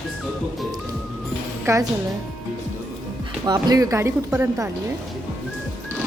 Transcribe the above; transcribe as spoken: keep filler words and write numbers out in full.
काय झालंय? आपली गाडी कुठपर्यंत आली आहे?